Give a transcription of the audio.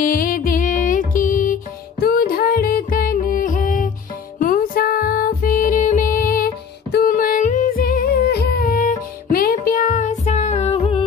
दिल की तू धड़कन है, मुसाफिर में तू मंजिल है, मैं प्यासा हूँ।